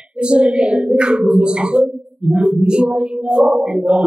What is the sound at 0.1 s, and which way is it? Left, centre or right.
A man's voice, right.